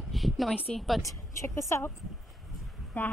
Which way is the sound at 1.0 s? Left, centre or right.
Left.